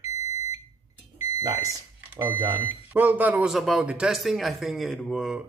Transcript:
Nice. Well done. Well, that was about the testing. I think it